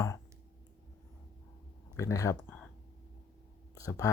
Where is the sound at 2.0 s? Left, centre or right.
Centre.